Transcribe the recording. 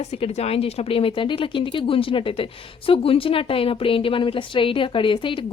ఇక్కడ జాయిన్ చేసినప్పుడు ఏమవుతుందంటే ఇట్లా కిందికి గుంజినట్టు అవుతుంది. సో గుంజినట్టు అయినప్పుడు ఏంటి, మనం ఇట్లా స్ట్రైట్గా కట్ చేస్తే ఇటు.